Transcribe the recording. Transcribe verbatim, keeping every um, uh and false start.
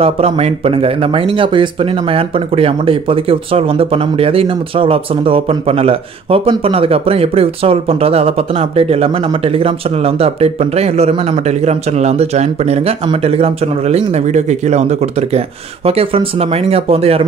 ப்ராப்பராக மைன் பண்ணுங்க. இந்த மைனிங் ஆப்பை யூஸ் பண்ணி நம்ம ஏர்ன் பண்ணக்கூடிய அமௌண்ட் இப்போதைக்கு வித்ட்ராவல் வந்து பண்ண முடியாது. இன்னும் வித்ட்ராவல் ஆப்ஷன் வந்து ஓப்பன் பண்ணல. ஓப்பன் பண்ணதுக்கப்புறம் எப்படி வித்ட்ராவல் பண்ணுறது அதை பற்றின அப்டேட் எல்லாமே நம்ம டெலிகிராம் சேனலில் வந்து அப்டேட் பண்ணுறேன். எல்லோருமே நம்ம டெலிகிராம் சேனலில் வந்து ஜாயின் பண்ணிருங்க. நம்ம டெலிகிராம் சேனலோட லிங்க் இந்த வீடியோக்கு கீழே வந்து கொடுத்துருக்கேன். ஓகே ஃப்ரெண்ட்ஸ், இந்த மைனிங் ஆப் வந்து யாருமே